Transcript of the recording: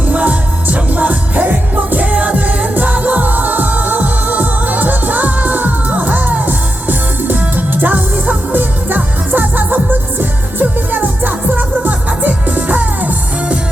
정말 행복해야 된다고. 좋다. 자, 우리 성민, 자, 사사 성문 씨, 주민 여러분, 자, 손 앞으로 모아서 같이. 헤이.